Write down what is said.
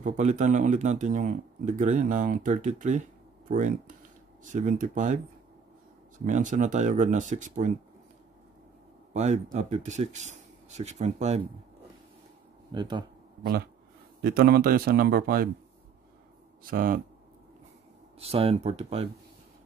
Papalitan lang ulit natin yung degree ng 33.75. So may answer na tayo agad na 6.5, 56, 6.5. Dito pala. Dito naman tayo sa number 5, sa sin 45.